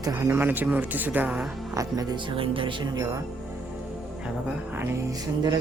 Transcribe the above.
तर हनुमानाची मूर्तीसुद्धा आतमध्ये, सगळ्यांनी दर्शन घ्यावा. हा बघा, आणि सुंदर.